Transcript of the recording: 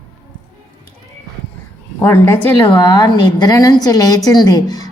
కొండ చిలువ నిద్ర నుంచి లేచింది.